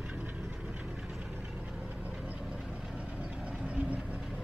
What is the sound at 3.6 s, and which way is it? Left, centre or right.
Vehicle, centre.